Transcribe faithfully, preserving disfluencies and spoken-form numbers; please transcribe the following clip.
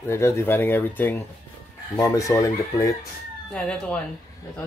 They're just dividing everything. Mom is holding the plate. No, that one. That one.